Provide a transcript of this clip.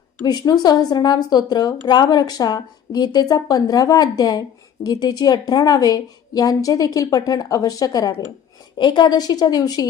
विष्णू सहस्रनाम स्तोत्र, रामरक्षा, गीतेचा 15वा अध्याय, गीतेची 18 नावे यांचे देखील पठण अवश्य करावे. एकादशीच्या दिवशी.